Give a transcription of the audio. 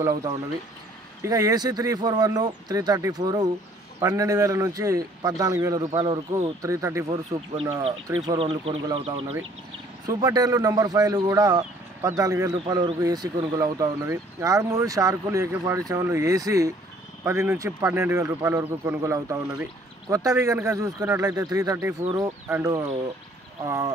అవుతూ ఉన్నవి. ఇక ఏసీ 341, 334 12,000 నుంచి 14,000 రూపాయల వరకు 334 341లు కొనుగోలు అవుతూ ఉన్నవి. సూపర్ 10లు నెంబర్ 5లు కూడా 14,000 రూపాయల వరకు ఏసీ కొనుగోలు అవుతూ ఉన్నవి. ఆర్మూరు షార్కులు AK-47లు ఏసీ 10 నుంచి 12,000 రూపాయల వరకు కొనుగోలు అవుతూ ఉన్నవి. కొత్తవి కనుక చూసుకున్నట్లయితే 334 అండ్.